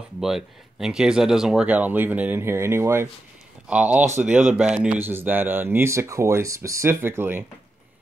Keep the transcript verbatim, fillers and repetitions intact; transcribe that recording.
But in case that doesn't work out, I'm leaving it in here anyway. Uh, also, the other bad news is that uh, Nisekoi specifically.